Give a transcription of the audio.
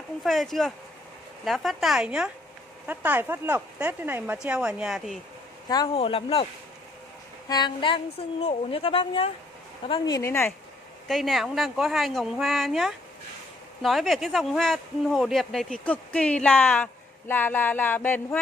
Cũng phê chưa? Lá phát tài nhá. Phát tài phát lộc, Tết thế này mà treo ở nhà thì tha hồ lắm lộc. Hàng đang sưng nụ nhá các bác nhá. Các bác nhìn thế này, cây nào cũng đang có hai ngồng hoa nhá. Nói về cái dòng hoa hồ điệp này thì cực kỳ là bền hoa.